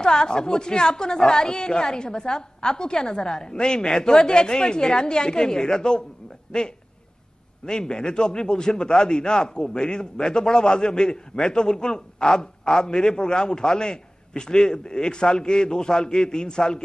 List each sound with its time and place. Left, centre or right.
0.0 s a man's voice: left
7.6 s a man's voice: left